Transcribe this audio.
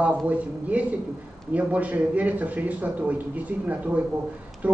8, 10, мне больше верится в шерифство тройки. Действительно, тройку.